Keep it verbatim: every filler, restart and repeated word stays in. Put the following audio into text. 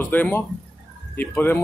Demo y podemos.